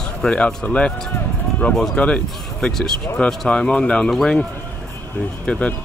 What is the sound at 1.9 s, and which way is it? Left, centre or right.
Speech, centre.